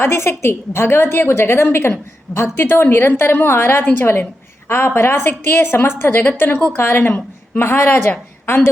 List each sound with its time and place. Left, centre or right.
0.0 s a woman's voice: left
2.6 s a woman's voice: left
8.5 s a woman's voice: left